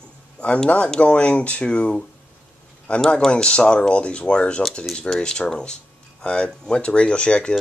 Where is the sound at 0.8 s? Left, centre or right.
Centre.